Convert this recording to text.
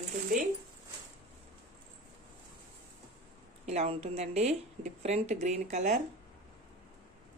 ఉంటుంది, ఇలా ఉంటుందండి. Different green colour.